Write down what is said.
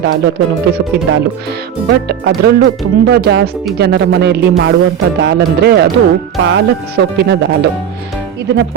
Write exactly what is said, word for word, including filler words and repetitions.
ದಾಲು ಅಥವಾ ನುಗ್ಗೆ ಸೊಪ್ಪಿನ ದಾಲು. ಬಟ್ ಅದರಲ್ಲೂ ತುಂಬ ಜಾಸ್ತಿ ಜನರ ಮನೆಯಲ್ಲಿ ಮಾಡುವಂಥ ದಾಲ್ ಅಂದರೆ ಅದು ಪಾಲಕ್ ಸೊಪ್ಪಿನ ದಾಲು. ಇದನ್ನು.